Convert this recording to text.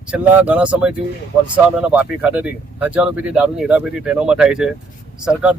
છેલ્લા ઘણા સમયથી વલસાડ અને વાપી ખાતેથી હજારો પેટી દારૂની હેરાફેરી ટ્રેનોમાં થાય છે. સરકાર